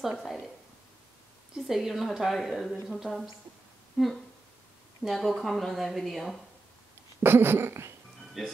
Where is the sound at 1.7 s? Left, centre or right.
Centre.